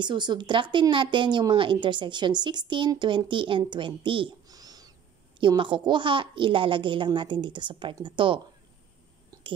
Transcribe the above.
Isusubtract din natin yung mga intersection 16, 20, and 20. Yung makukuha, ilalagay lang natin dito sa part na to.